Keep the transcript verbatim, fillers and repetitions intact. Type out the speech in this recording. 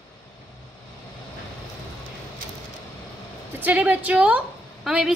तो चलिए बच्चों, हम।